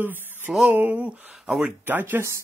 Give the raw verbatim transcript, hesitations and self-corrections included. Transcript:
Flow, our digest.